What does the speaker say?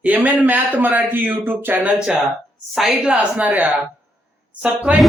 MN math Marathi YouTube चॅनलच्या साईडला असणाऱ्या सबस्क्राईब.